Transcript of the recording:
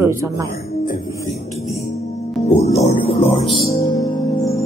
প্রয়োজন নাই। Everything to me, O Lord of Lords.